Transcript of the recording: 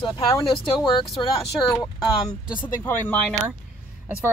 So the power window still works. We're not sure, just something probably minor as far